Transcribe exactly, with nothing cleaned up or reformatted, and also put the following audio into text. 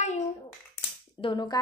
दोनों का।